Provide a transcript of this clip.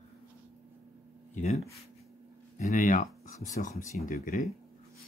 إذا هنايا 55 degrés.